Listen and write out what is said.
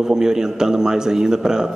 Eu vou me orientando mais ainda para.